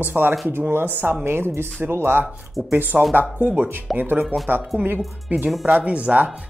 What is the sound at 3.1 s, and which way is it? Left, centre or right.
Speech, right.